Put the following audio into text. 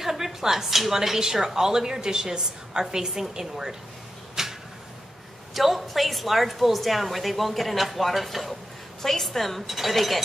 300 plus, you want to be sure all of your dishes are facing inward. Don't place large bowls down where they won't get enough water flow. Place them where they get